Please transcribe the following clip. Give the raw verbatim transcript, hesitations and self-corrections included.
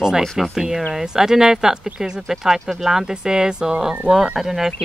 It's like fifty Almost nothing. Euros. I don't know if that's because of the type of land this is or what. I don't know if